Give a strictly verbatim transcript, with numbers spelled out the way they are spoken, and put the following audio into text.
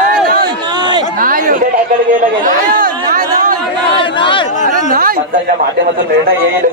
इथे टॅकल गेलं गेलं. पंचांच्या माध्यमातून निर्णय येईल.